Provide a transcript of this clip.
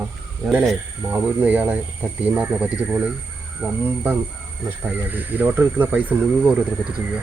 ഞാനല്ലേ മാവൂരിൽ നിന്ന് ഇയാളെ ടീമാറിനെ പറ്റിച്ച് പോകുന്നത് വമ്പൻ നഷ്ടമായി. അയാൾക്ക് ഈ ലോട്ടറി വിൽക്കുന്ന പൈസ മുഴുവൻ ഓരോരുത്തർ പറ്റിച്ച് പോവുക.